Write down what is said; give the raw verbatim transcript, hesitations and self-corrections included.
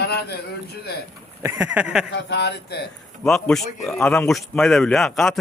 Kara de, öncü de, yumurta tarih de. Bak kuş, adam kuş tutmayı da biliyor ha. Katın.